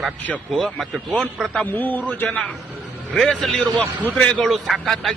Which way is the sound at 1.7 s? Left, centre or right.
Left.